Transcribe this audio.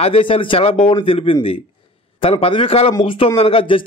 ఆదేశాలు చెల్లబోవని తెలిపింది. తన పదవీకాలం ముగుస్తోందనగా జస్టిస్